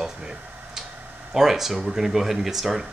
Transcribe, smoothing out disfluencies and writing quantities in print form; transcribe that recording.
Self-made. Alright, so we're going to go ahead and get started.